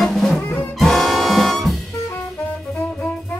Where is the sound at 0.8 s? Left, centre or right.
Centre.